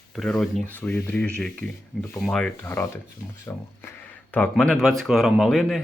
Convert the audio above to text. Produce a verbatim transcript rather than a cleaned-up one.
Природні свої дріжджі, які допомагають грати цьому всьому. Так, в мене двадцять кілограмів малини.